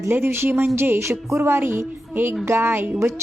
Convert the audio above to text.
आदल्या दिवशी म्हणजे शुक्रवारी एक गाय व